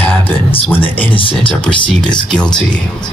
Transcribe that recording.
Happens when the innocent are perceived as guilty.